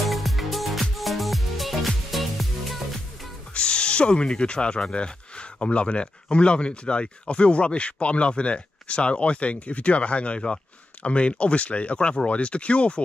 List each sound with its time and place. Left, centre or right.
0.0 s music: centre
3.5 s speech: centre